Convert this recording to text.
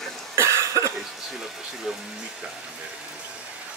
Ei sillä ole mitään merkitystä.